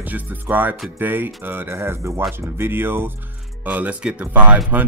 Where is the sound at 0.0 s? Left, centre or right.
Right.